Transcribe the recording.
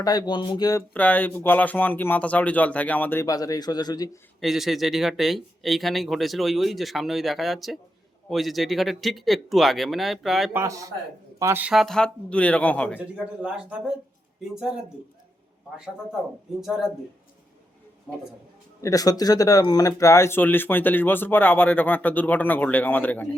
কোন মুখে প্রায় গলা সমান কি মাথা চাউড়ি জল থাকে আমাদের এই বাজারে, এই সোজাসুজি এই যে সেই জেটিঘাটে এইখানেই ঘটেছিল। ওই ওই যে সামনে ওই দেখা যাচ্ছে, ওই যে জেটিঘাটের ঠিক একটু আগে, মানে প্রায় 5-7 হাত দূরে এরকম হবে। জেটিঘাটের লাস্ট ধাপে 3-4 হাত দূর, 5-7 হাত তাও 3-4 হাত দূর মাথা ছাড়া। এটা সত্যি সত্যি এটা মানে প্রায় 40-45 বছর পরে আবার এরকম একটা দুর্ঘটনা ঘটলো আমাদের এখানে।